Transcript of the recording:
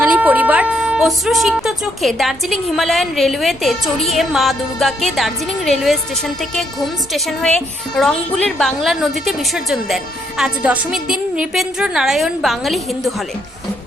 বাঙালি পরিবার অশ্রুসিক্ত চোখে দার্জিলিং হিমালয়ান রেলওয়েতে চড়িয়ে মা দুর্গাকে দার্জিলিং রেলওয়ে স্টেশন থেকে ঘুম স্টেশন হয়ে রংবুলের বাংলা নদীতে বিসর্জন দেন। আজ দশমীর দিন নৃপেন্দ্র নারায়ণ বাঙালি হিন্দু হলে।